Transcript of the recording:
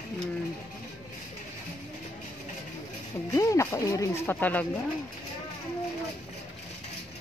Sige, naka-earrings pa talaga.